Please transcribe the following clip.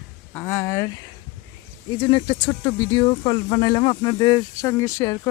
আর এই জন্য একটা ছোট্ট ভিডিও কল বানাইলাম আপনাদের সঙ্গে শেয়ার।